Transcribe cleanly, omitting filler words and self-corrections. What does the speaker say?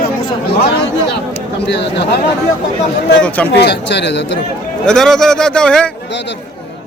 কত চামটি? 4000 ধরো। এ ধরো ধরো, দাও দাও হে। দাও দাও।